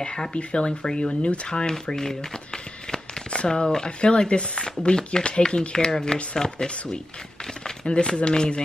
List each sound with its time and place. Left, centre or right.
0.0 s speech: left
7.8 s speech: left